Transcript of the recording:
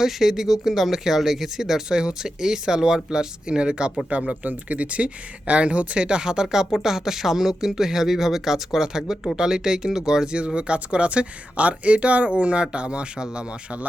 হয় সেই দিকেও কিন্তু আমরা খেয়াল রেখেছি। That's why হচ্ছে এই সালোয়ার প্লাস ইনারের কাপড়টা আমরা আপনাদেরকে দিচ্ছি। অ্যান্ড হচ্ছে এটা হাতার কাপড়টা, হাতার সামনেও কিন্তু হেভিভাবে কাজ করা থাকবে। টোটালিটাই কিন্তু গর্জিয়াসভাবে কাজ করা আছে। আর এটার ওড়নাটা মাশাল্লাহ মাশাল্লাহ।